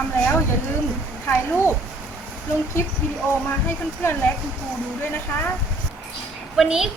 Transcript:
ำแล้วอย่าลืมถ่ายรูป ลงคลิปวิดีโอมาให้เพื่อนๆและคุณครูดูด้วยนะคะ วันนี้